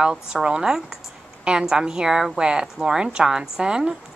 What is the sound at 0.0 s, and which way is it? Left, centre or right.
A woman's voice, centre.